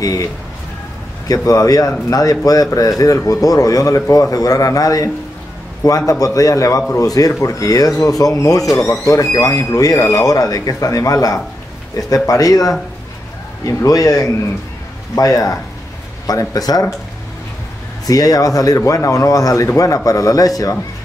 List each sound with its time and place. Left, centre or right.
0.0 s speech: left
18.0 s speech: left